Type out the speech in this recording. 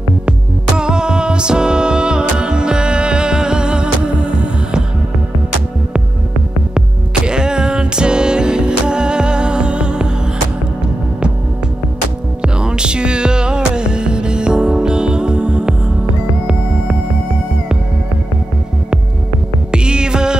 Goes on now. Can't tell you how. Don't you already know? Even